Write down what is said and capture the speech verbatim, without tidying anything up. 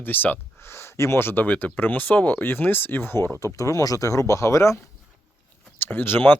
І може давити примусово і вниз, і вгору. Тобто ви можете, грубо говоря, віджимати.